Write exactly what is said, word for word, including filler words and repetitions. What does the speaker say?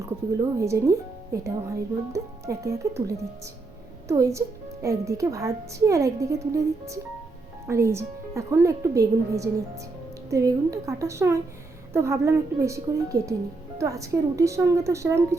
ফুলকপিগুলোও ভেজে নিয়ে এটাও হাঁড়ির মধ্যে একে একে তুলে দিচ্ছি। তো ওই যে একদিকে ভাজছি আর একদিকে তুলে দিচ্ছি। আর এই যে এখন না একটু বেগুন ভেজে নিচ্ছি। তো বেগুনটা কাটার সময় তো ভাবলাম একটু বেশি করেই কেটে নিই। তো আজকে রুটির সঙ্গে তো সেরকম কিছু।